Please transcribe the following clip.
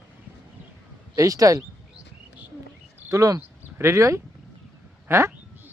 এই style তুলুম, ready হই? হ্যাঁ।